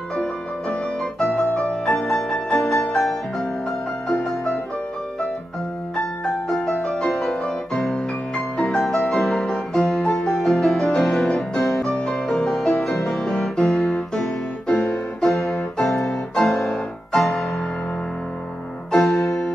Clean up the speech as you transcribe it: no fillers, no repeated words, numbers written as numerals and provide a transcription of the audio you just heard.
(no speech)